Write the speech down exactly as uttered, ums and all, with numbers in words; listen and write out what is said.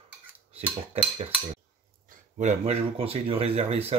C'est pour quatre personnes. Voilà, moi je vous conseille de réserver ça.